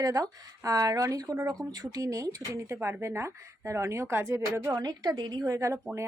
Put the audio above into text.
দাও। আর রনির কোনো রকম ছুটি নেই, ছুটি নিতে পারবে না, রনিও কাজে বেরোবে। অনেকটা দেরি হয়ে গেল, 7:45।